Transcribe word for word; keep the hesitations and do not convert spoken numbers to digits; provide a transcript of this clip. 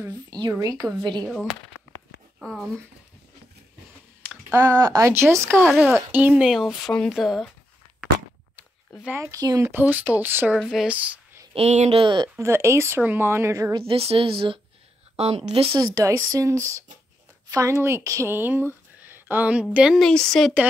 Eureka video. Um, uh, I just got an email from the Vacuum Postal Service and uh, the Acer monitor. This is, um, this is Dyson's. Finally came. Um, then they said that.